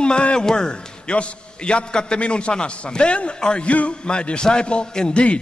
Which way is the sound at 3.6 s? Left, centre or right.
Left.